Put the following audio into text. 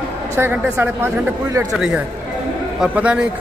6 घंटे 5.5 घंटे पूरी लेट चल रही है। और पता नहीं।